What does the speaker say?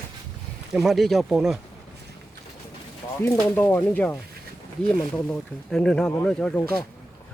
Yog hmab dib cov paus no, dib ntau ntau nej ntsia, dib mas ntau ntau, nrog no ntawm no cov zoo nkauj.